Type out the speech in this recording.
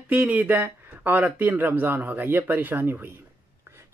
3 ईदें और 3 रमज़ान होगा, ये परेशानी हुई।